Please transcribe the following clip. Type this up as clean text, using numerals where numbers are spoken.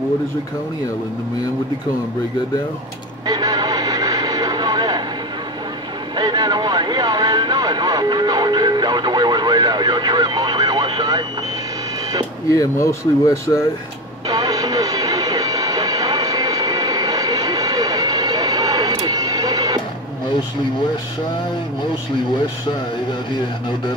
Waters of Coney Island, the man with the cornbread got down. 891, you know that. 891, he already know it's rough. No, that was the way it was laid out. Your trip mostly the west side? Yeah, mostly west side. Mostly west side, mostly west side out here, no doubt.